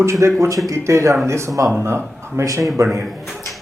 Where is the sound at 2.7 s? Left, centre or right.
Right.